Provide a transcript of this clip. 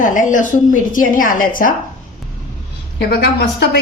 झालाय लसूण, मिरची आणि आल्याचा. हे बघा, मस्तपैकी.